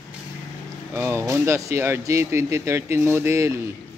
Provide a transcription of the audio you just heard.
Oh, Honda CRG 2013 model.